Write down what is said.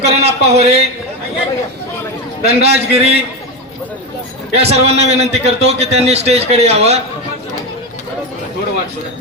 करण आप्पा होरे, धनराज गिरी या सर्वांना विनंती करतो की त्यांनी स्टेजकडे यावं. थोडं वाट सोडा.